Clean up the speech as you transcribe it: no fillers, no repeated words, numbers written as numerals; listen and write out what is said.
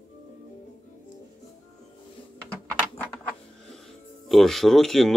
Тоже широкий, но